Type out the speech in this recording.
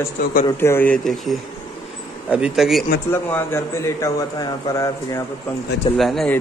होकर उठे और ये देखिए अभी तक मतलब वहाँ घर पे लेटा हुआ था, यहाँ पर आया, फिर यहाँ पर पंखा चल रहा है ना, ये।